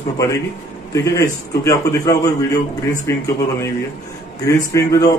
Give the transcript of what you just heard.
उसमें पड़ेगी, ठीक है गाइस। क्योंकि आपको दिख रहा होगा video green screen के ऊपर बनाई हुई है। ग्रीन स्क्रीन पे तो।